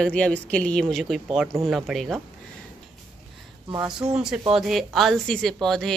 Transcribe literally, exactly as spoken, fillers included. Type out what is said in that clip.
रख दिया। अब इसके लिए मुझे कोई पॉट ढूंढना पड़ेगा। मासूम से पौधे, आलसी से पौधे।